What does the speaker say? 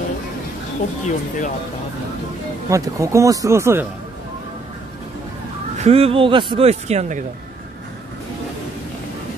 大きいお店があったはずなんで。待って、ここもすごそうじゃない？風貌がすごい好きなんだけど。